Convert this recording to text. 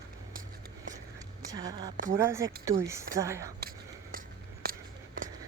자, 보라색도 있어요.